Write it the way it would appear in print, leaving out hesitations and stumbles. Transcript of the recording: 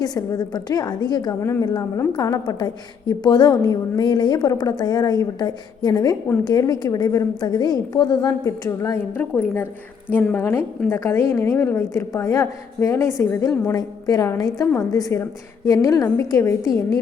செல்வது பற்றி அதிக கவனம் இல்லாமலும் காணப்பட்டாய். இப்போதோ நீ உண்மையிலேயே புறப்பட தயாராகிவிட்டாய். எனவே உன் கேள்விக்கு விடைபெறும் தகுதியை இப்போதுதான் பெற்றுள்ளாய் என்று கூறினர். என் மகனே, இந்த கதையை நினைவில் வைத்திருப்பாயா? வேலை செய்வதில் முனை, பிற அனைத்தும் வந்து சேரும். என்னில் நம்பிக்கை வைத்து என்னில்.